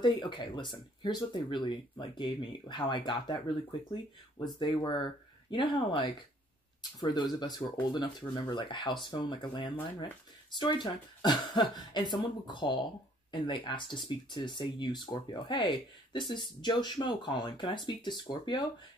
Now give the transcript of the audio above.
Okay, listen, here's what they really like gave me, how I got that really quickly was they were, you know how like, for those of us who are old enough to remember like a house phone, like a landline, right? Story time. And someone would call and they asked to speak to, say, you, Scorpio. Hey, this is Joe Schmo calling. Can I speak to Scorpio?